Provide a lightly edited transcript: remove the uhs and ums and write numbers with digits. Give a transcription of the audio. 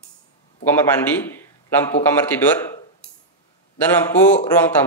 Lampu kamar mandi, lampu kamar tidur, dan lampu ruang tamu.